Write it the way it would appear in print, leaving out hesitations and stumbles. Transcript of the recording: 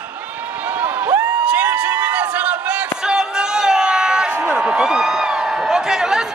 지금 준비된 사람 make some noise! Okay, let's.